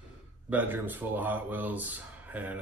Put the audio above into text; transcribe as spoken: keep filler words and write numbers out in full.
Bedroom's full of Hot Wheels, and